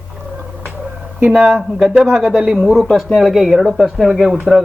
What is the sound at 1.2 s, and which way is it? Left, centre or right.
Speech, right.